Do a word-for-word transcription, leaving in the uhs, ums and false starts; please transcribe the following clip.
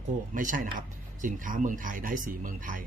โก้ไม่ใช่นะครับ สินค้าเมืองไทยได้สีเมืองไทย